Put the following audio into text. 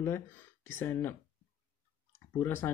है कि पूरा।